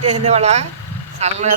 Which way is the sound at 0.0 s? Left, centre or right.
Centre.